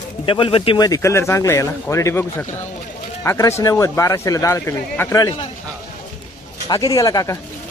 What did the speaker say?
Double पत्तीमध्ये colour चांगला आहे याला, क्वालिटी बघू शकता. 1190, 1200ला 10 कमी. अकराळे. हा किती गेला काका?